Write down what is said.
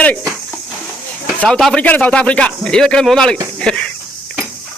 South ആഫ്രിക്കയാണ്, south Africa. ഈ നിൽക്കുന്ന മൂന്നാള്.